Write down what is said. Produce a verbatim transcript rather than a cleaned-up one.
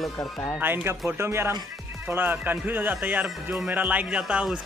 करता है। आ, इनका फोटो में यार हम थोड़ा कंफ्यूज हो जाते हैं यार, जो मेरा लाइक जाता है उस।